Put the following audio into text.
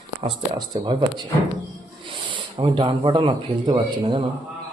আস্তে আস্তে, ভয় পাচ্ছি আমি। ডান পাটা না ফেলতে পারছি না জানো।